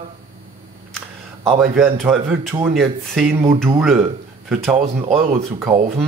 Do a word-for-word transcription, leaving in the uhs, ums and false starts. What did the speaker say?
Aber ich werde einen Teufel tun, jetzt zehn Module für tausend Euro zu kaufen.